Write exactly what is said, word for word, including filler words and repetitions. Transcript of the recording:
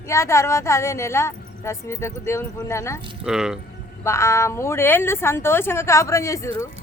ఇక ఆ తర్వాత అదే నెల రశ్మితకు దేవుని పుణ్యాన ఉమ్. బా- ఆ మూడేళ్ళు సంతోషంగా కాపురం చేసిర్రు.